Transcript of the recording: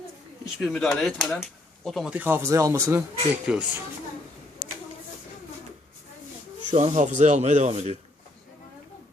Hiçbir müdahale etmeden otomatik hafızaya almasını bekliyoruz. Şu an hafızaya almaya devam ediyor.